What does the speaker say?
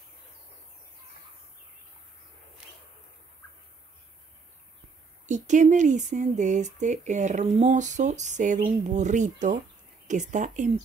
¿Y qué me dicen de este hermoso sedum burrito que está en